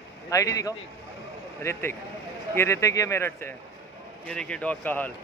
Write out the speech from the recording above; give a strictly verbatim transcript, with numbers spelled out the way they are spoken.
ID दिखाओ। ऋतिक, ये ऋतिक, ये मेरठ से है। ये देखिए डॉग का हाल।